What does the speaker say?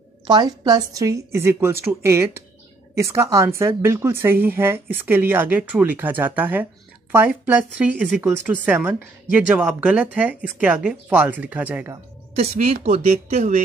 5 + 3 = 8, इसका आंसर बिल्कुल सही है, इसके लिए आगे ट्रू लिखा जाता है। 5 + 3 = 7, ये जवाब गलत है, इसके आगे फॉल्स लिखा जाएगा। तस्वीर को देखते हुए।